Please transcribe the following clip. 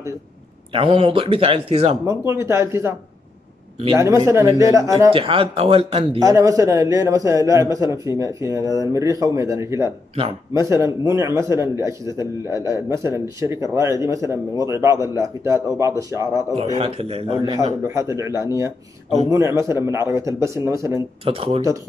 يعني هو موضوع بتاع التزام. موضوع بتاع التزام. يعني مثلا الليلة أنا الاتحاد أو الأندية، أنا مثلا الليلة مثلا لاعب مثلا في ميدان المريخ أو ميدان الهلال، نعم، مثلا منع مثلا لاجهزة مثلا الشركة الراعيه دي مثلا من وضع بعض اللافتات أو بعض الشعارات أو اللوحات الاعلانية، أو منع مثلا من عربية البس انه مثلا تدخل.